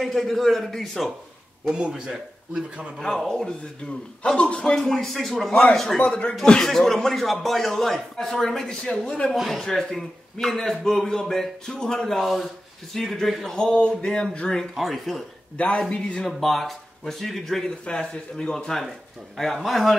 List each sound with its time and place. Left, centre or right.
0.0 s speech: centre
1.7 s speech: centre
3.3 s a man's voice: centre
4.4 s speech: left
4.8 s speech: centre
5.5 s speech: left
6.4 s a man's voice: centre
6.7 s speech: centre
9.3 s a man's voice: centre
12.2 s a man's voice: centre
14.8 s speech: centre
15.5 s speech: left
16.3 s speech: centre
17.6 s a man's voice: centre